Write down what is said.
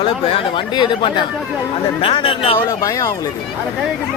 அந்த வண்டியை இது பண்ணிட்டாங்க. அந்த பேனர்ல அவ்வளோ பயம் அவங்களுக்கு.